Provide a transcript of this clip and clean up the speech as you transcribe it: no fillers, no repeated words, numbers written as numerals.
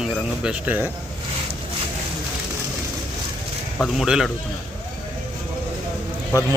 రంగు బెస్టే. 13,000 అడుగుతున్నారు. 13.